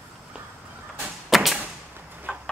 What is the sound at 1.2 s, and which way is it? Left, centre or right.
Arrow, centre.